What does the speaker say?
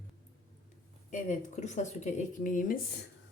Evet, kuru fasulye ekmeğimiz.